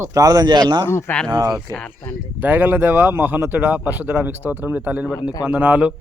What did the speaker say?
ప్రార్థన చేయాలనా? ప్రార్థన చేయాలి తండ్రి. దయగల దేవా, మహోన్నతుడా, పరిశుద్ధుడా, మీకు స్తోత్రం. తల్లిని బట్టి నీకు వందనాలు.